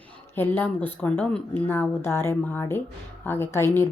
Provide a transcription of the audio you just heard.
ಎಲ್ಲ ಮುಗಿಸ್ಕೊಂಡು ನಾವು ಧಾರೆ ಮಾಡಿ ಹಾಗೆ ಕೈ ನೀರು.